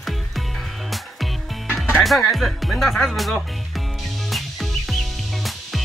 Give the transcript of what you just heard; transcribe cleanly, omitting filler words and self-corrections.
盖上盖子，焖它30分钟。